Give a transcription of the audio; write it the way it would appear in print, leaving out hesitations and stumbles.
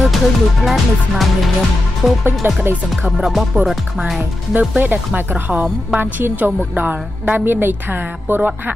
មើលឃើញមួយផ្លែតនៃស្នាមញញឹមពោពេញដោយក្តីសង្ឃឹមរបស់ពលរដ្ឋខ្មែរនៅពេលដែលខ្មែរក្រហមបានឈានចូលមកដល់ដែលមានន័យថាពលរដ្ឋហាក់។